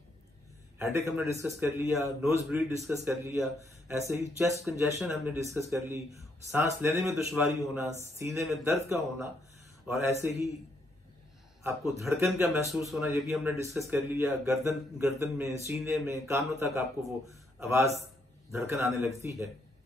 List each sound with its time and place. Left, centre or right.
0.7 s a man's voice: centre
11.6 s a man's voice: centre